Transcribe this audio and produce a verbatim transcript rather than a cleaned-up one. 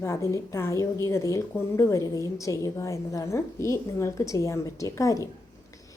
അതിൽ പ്രായോഗികതയിൽ കൊണ്ടുവരികയും ചെയ്യുക എന്നതാണ് ഈ നിങ്ങൾക്ക് ചെയ്യാൻ പറ്റിയ കാര്യം.